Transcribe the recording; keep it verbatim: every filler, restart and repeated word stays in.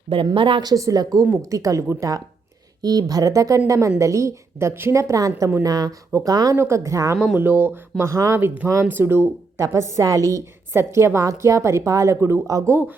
బ్రహ్మరాక్షసులకు ముక్తి కలుగుట. ఈ భరతఖండమందలి దక్షిణ ప్రాంతమున ఒకానొక గ్రామములో మహావిద్వాంసుడు, తపశ్శాలి, సత్యవాక్య పరిపాలకుడు అగు.